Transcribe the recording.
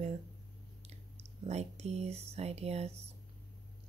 Will like these ideas.